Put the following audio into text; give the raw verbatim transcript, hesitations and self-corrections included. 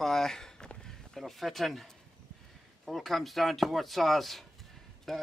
Fire. It'll fit in. All comes down to what size the